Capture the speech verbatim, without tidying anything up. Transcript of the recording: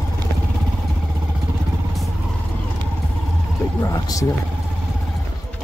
Big rocks here.